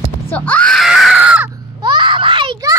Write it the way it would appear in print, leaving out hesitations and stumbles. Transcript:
So, ah! Oh my God!